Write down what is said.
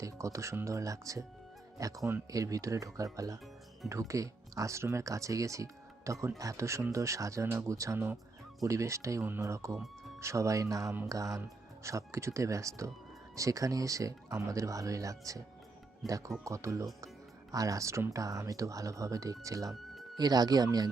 কত সুন্দর লাগছে। এখন এর ভিতরে ঢোকার পালা। ঢুকে আশ্রমের কাছে গেছি, তখন এত সুন্দর সাজানো গুছানো, পরিবেশটাই অন্যরকম। সবাই নাম গান সব কিছুতে ব্যস্ত। সেখানে এসে আমাদের ভালোই লাগছে। দেখো কত লোক। আর আশ্রমটা আমি তো ভালোভাবে দেখছিলাম। এর আগে আমি।